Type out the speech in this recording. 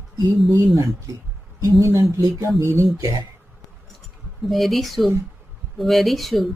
Imminently, imminently का meaning क्या है? Very soon, very soon.